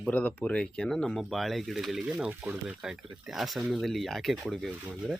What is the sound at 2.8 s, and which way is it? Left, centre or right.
Speech, centre.